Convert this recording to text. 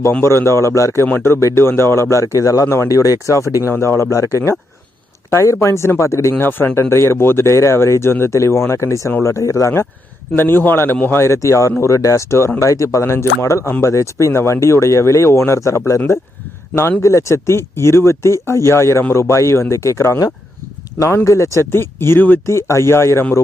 Bumper வந்து அவைலபிளாக இருக்குது மற்றும் பெட்டு வந்து அவைலபிளாக இருக்குது. இதெல்லாம் அந்த வண்டியோட எக்ஸ்ட்ரா ஃபிட்டிங்கில் வந்து அவைலபிளாக இருக்குங்க. டயர் பாயிண்ட்ஸ்னு பார்த்துக்கிட்டிங்கன்னா front and rear both tyre average வந்து தெளிவான கண்டிஷன் உள்ள டயர் தாங்க. இந்த new Haaland 3600-2 2015 model 50 HP. இந்த வண்டியுடைய விலை ஓனர் தரப்புலேருந்து 4,25,000 ரூபாய் வந்து கேட்குறாங்க. 4,25,000.